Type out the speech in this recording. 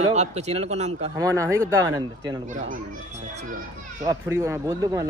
आपके चैनल को नाम का? हमारा नाम है the Anand channel को नाम। आनंद, अच्छा, अच्छी बात है। तो आप थोड़ी बोल दो।